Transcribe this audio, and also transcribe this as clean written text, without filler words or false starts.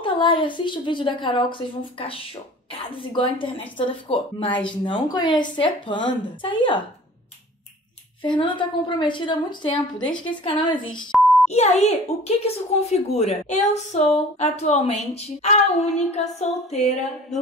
Volta lá e assiste o vídeo da Carol que vocês vão ficar chocados igual a internet toda ficou. Mas não conhecer panda. Isso aí, ó. Fernanda tá comprometida há muito tempo, desde que esse canal existe. E aí, o que que isso configura? Eu sou, atualmente, a única solteira do